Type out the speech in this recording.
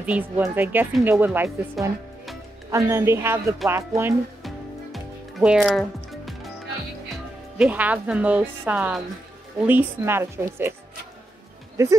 These ones, I'm guessing no one likes this one. And then they have the black one where they have the most least amount of choices. This is